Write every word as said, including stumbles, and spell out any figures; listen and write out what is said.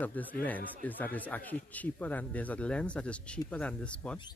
Of this lens is that it's actually cheaper than, there's a lens that is cheaper than this one.